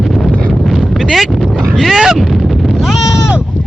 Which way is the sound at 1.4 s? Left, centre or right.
Centre.